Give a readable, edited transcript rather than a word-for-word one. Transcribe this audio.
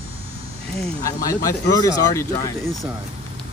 Hey, my throat is already drying. Look at the inside.